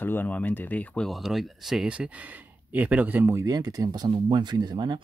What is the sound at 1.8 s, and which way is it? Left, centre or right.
Speech, right.